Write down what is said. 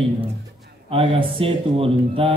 Hágase tu voluntad.